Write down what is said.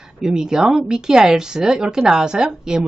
유미경, 미키 아일스 이렇게 나와서요. 예문.